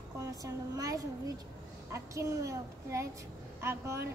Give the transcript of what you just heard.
Começando mais um vídeo aqui no meu prédio. Agora.